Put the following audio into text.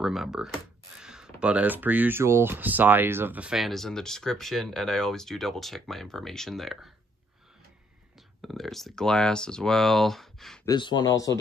remember. But as per usual, size of the fan is in the description, and I always do double check my information there. And there's the glass as well. This one also